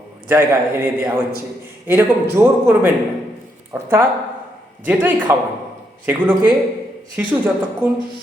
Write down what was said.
জায়গায় এনে দেওয়া হচ্ছে। এরকম জোর করবেন না। অর্থাৎ যেটাই খাওয়ান সেগুলোকে শিশু যতক্ষণ